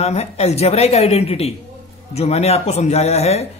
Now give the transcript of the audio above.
नाम है algebraic identity, जो मैंने आपको समझाया है।